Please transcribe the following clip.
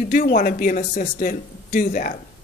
You do want to be an assistant, do that.